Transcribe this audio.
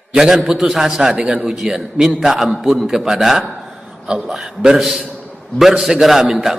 Jangan putus asa dengan ujian. Minta ampun kepada Allah. Bersegera minta.